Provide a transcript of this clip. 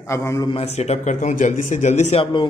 अब हम लोग मैं सेटअप करता हूँ जल्दी से जल्दी से आप लोगों।